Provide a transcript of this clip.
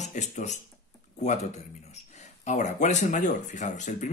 Estos cuatro términos. Ahora, ¿cuál es el mayor? Fijaros, el primero.